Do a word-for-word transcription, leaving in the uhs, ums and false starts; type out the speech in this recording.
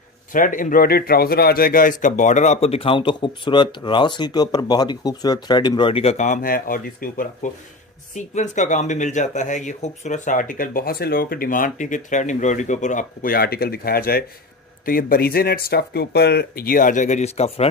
Thread embroidery trouser आ जाएगा। इसका border आपको दिखाऊं तो खूबसूरत रॉ सिल्क के ऊपर बहुत ही खूबसूरत थ्रेड एम्ब्रॉयडरी का काम है और जिसके ऊपर आपको सीक्वेंस का काम भी मिल जाता है। ये खूबसूरत सा आर्टिकल, बहुत से लोगों की डिमांड थी कि थ्रेड एम्ब्रॉयडरी के ऊपर आपको कोई आर्टिकल दिखाया जाए, तो ये बरीजे नेट स्टफ के ऊपर ये आ जाएगा जिसका फ्रंट।